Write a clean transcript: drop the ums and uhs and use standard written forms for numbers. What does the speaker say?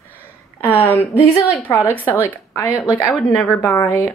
These are like products that I would never buy.